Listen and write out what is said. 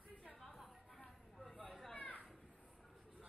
谢谢宝宝。